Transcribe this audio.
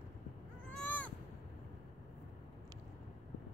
(no speech)